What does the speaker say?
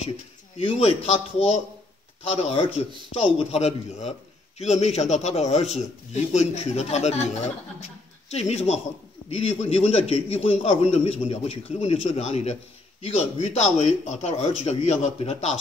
因为他托他的儿子照顾他的女儿，结果没想到他的儿子离婚娶了他的女儿，这没什么好，离婚再结一婚二婚都没什么了不起。可是问题是在哪里呢？一个于大为啊，他的儿子叫于洋和，比他大。